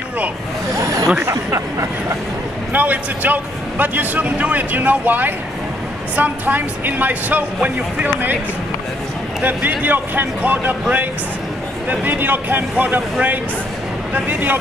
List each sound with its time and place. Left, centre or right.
0.7 s a sound: right
1.2 s speech: right
2.7 s speech: right
9.4 s speech: right
14.1 s speech: right